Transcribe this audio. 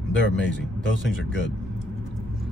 They're amazing. Those things are good.